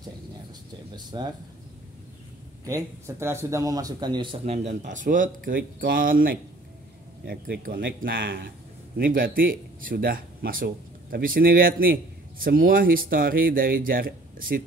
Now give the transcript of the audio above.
C-nya harus C besar. Oke, setelah sudah memasukkan username dan password, klik connect. Ya, klik connect. Nah, ini berarti sudah masuk. Tapi sini lihat nih, semua history dari.